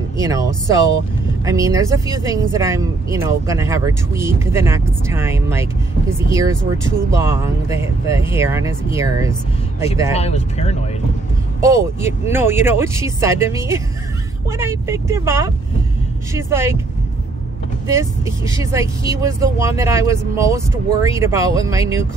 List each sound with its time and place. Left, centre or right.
0.2 s speech: centre
10.1 s speech: centre
11.6 s speech: centre
17.8 s speech: centre